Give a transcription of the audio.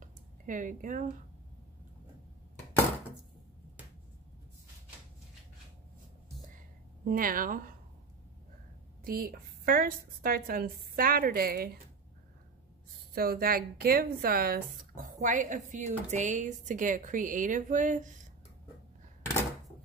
Here we go. Now, the first starts on Saturday, so that gives us quite a few days to get creative with.